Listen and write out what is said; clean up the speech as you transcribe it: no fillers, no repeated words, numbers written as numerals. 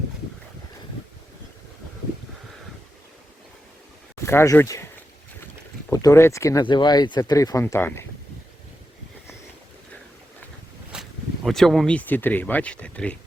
Кажуть, по-турецьки називаються три фонтани. У цьому місці три, бачите, три.